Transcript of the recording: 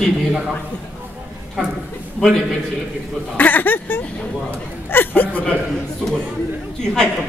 ที่นี้นะครับ ท่านไม่ได้เป็นศิลปินก็ตามแต่ว่าท่านก็ได้มีส่วนที่ให้กำ